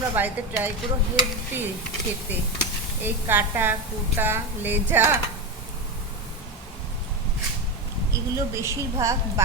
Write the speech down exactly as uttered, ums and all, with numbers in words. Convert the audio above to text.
বাড়িতে ট্রাই করো, হেভি খেতে। এই কাটা কুটা লেজা এগুলো বেশিরভাগ।